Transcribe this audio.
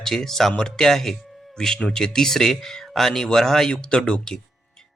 सामर्थ्य आहे. विष्णूचे तिसरे आणि वराहयुक्त डोके.